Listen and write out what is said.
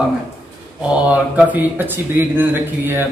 है और काफ़ी अच्छी ब्रीड इन्होंने रखी हुई है।